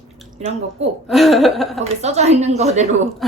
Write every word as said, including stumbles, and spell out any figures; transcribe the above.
이런 거 꼭 거기 써져 있는 거대로.